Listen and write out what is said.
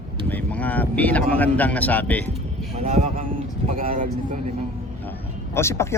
May mga pinakamagandang nasabi. Malawak ang pag-aaral nito ni Ma'am. O si Pacquiao.